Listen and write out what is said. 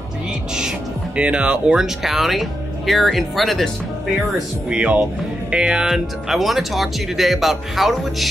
Beach in Orange County, here in front of this Ferris wheel. And I want to talk to you today about how to